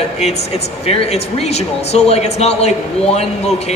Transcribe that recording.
It's regional, so like it's not like one location.